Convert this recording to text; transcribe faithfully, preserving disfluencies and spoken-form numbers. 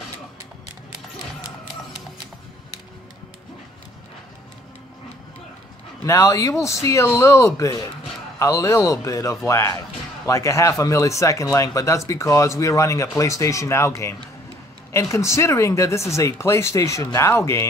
Now you will see a little bit, a little bit of lag, like a half a millisecond lag, but that's because we are running a PlayStation Now game. And considering that this is a PlayStation Now game,